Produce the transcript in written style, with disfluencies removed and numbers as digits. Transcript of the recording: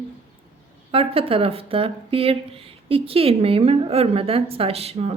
Arka tarafta 1 2 ilmeğimi örmeden sağ şişime.